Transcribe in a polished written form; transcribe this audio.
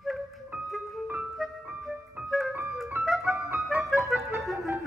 (no speech)